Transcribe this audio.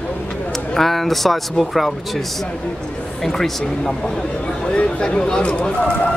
And the sizable crowd, which is increasing in number.